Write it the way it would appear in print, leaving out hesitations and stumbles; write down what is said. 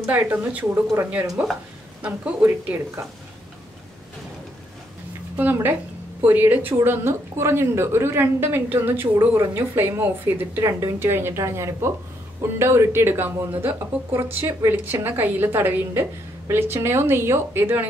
ചെറുതായിട്ടൊന്ന് ചൂട് കുറഞ്ഞു വരുമ്പോൾ നമുക്ക് ഉരുട്ടിയെടുക്കാം. അപ്പോൾ നമ്മുടെ പൊരിയുടെ ചൂടൊന്ന് കുറഞ്ഞിട്ടുണ്ട്. ഒരു 2 മിനിറ്റ് ഒന്ന് ചൂട് കുറഞ്ഞു. ഫ്ലെയിം ഓഫ് ചെയ്തിട്ട് 2 മിനിറ്റ് കഴിഞ്ഞിട്ടാണ് ഞാനിപ്പോൾ ഉണ്ട ഉരുട്ടിയെടുക്കാൻ പോകുന്നത്. അപ്പോൾ കുറച്ച് വെളിച്ചെണ്ണ കയ്യിൽ തടവിയുണ്ട്. വെളിച്ചെണ്ണയോ നെയ്യോ ഏത് വേണമെങ്കിലും.